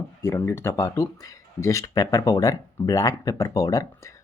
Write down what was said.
ఈ రెండింటితో పాటు just pepper powder, black pepper powder.